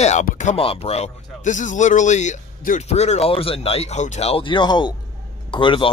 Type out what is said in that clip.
Yeah, but come on, bro. This is literally, dude, $300 a night hotel. Do you know how good of a